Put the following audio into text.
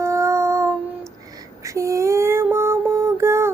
క్షేమముగా.